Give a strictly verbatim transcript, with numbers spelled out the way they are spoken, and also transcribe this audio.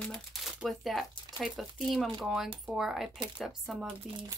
With that type of theme I'm going for, I picked up some of these.